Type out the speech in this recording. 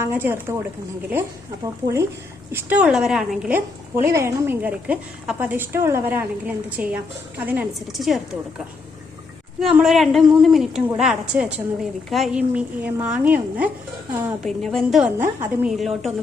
മാങ്ങ ചേർത്ത് കൊടുക്കുന്നെങ്കിൽ. അപ്പോൾ പുളി ഇഷ്ടമുള്ളവരാണെങ്കിൽ, പുളി വേണം മീൻകറിക്ക്, അപ്പോൾ അത് ഇഷ്ടമുള്ളവരാണെങ്കിൽ എന്ത് ചെയ്യാം, അതിനനുസരിച്ച് ചേർത്ത് കൊടുക്കുക. ഇത് നമ്മൾ 2-3 മിനിറ്റും കൂടെ അടച്ച് വെച്ചൊന്ന് വേവിക്കുക. ഈ മാങ്ങയൊന്ന് പിന്നെ വെന്ത് വന്ന് അത് മീനിലോട്ടൊന്ന്